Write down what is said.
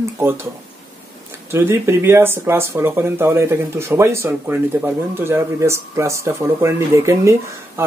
কত? যদি previous class follow করেন তাহলে এটা কিন্তু সবাই সলভ করে নিতে পারবেন। তো যারা প্রিভিয়াস ক্লাসটা ফলো করেননি, দেখেননি,